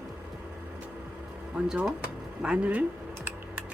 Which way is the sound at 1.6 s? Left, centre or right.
Centre.